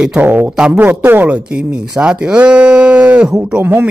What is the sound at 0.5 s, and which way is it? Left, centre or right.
Speech, centre.